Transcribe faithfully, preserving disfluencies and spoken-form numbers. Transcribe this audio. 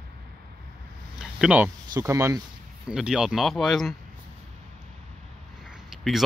Genau, so kann man die Art nachweisen. Wie gesagt,